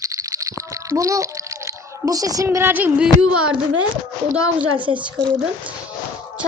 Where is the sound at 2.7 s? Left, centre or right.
Right.